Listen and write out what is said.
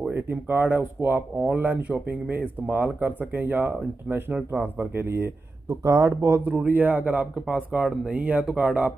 ATM card है उसको आप ऑनलाइन शॉपिंग में इस्तेमाल कर सकें या इंटरनेशनल ट्रांसफ़र के लिए। तो कार्ड बहुत ज़रूरी है। अगर आपके पास कार्ड नहीं है तो कार्ड आप।